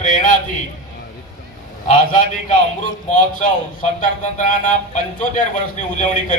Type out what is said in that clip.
પ્રેરણાથી આઝાદી કા અમૃત મહોત્સવ, સ્વતંત્રતાના 75 વર્ષની ઉજવણી કરી.